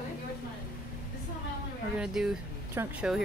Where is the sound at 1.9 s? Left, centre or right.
Centre.